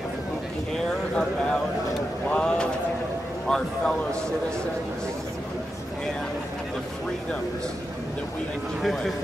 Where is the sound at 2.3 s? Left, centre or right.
Centre.